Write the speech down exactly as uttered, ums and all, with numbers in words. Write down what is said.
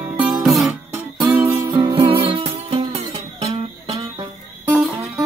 (no speech)